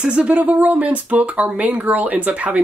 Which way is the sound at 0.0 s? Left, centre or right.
Right.